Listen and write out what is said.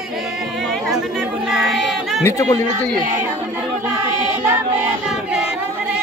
नीचे को लेकर जाइए।